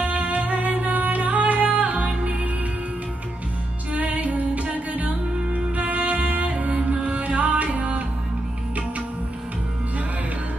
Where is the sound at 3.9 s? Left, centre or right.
Right.